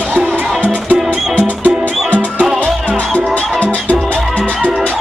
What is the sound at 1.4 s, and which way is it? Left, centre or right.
Music, left.